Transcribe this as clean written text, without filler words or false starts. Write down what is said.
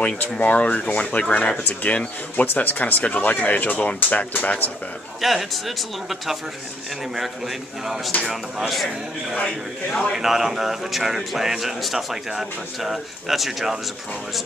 Tomorrow you're going to play Grand Rapids again. What's that kind of schedule like in the AHL going back-to-backs like that? Yeah, it's a little bit tougher in the American League. You know, obviously you're on the bus and you're not on the chartered planes and stuff like that. But that's your job as a pro is